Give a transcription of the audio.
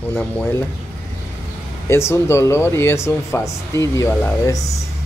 Una muela. Es un dolor y es un fastidio a la vez.